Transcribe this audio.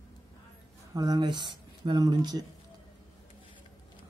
அவ்வளோதான் கைஸ், வேலை முடிஞ்சுச்சு.